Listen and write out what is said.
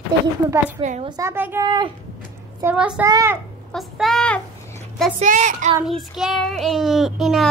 He's my best friend. What's up, Edgar? Say what's up? What's up? That's it. He's scared, and.